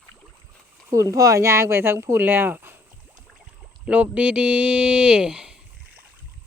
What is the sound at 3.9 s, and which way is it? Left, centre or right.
Speech, right.